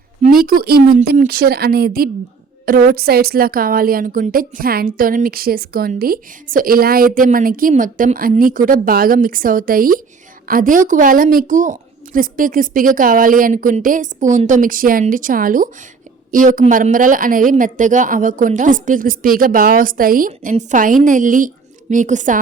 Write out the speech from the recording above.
మీకు ఈ ముంత మిక్చర్ అనేది రోడ్ సైడ్స్లా కావాలి అనుకుంటే హ్యాండ్తోనే మిక్స్ చేసుకోండి. సో ఇలా అయితే మనకి మొత్తం అన్నీ కూడా బాగా మిక్స్ అవుతాయి. అదే ఒకవేళ మీకు క్రిస్పీ క్రిస్పీగా కావాలి అనుకుంటే స్పూన్తో మిక్స్ చేయండి చాలు. ఈ యొక్క మరమరాలు అనేవి మెత్తగా అవ్వకుండా క్రిస్పీ క్రిస్పీగా బాగా వస్తాయి. అండ్ ఫైనల్లీ మీకు.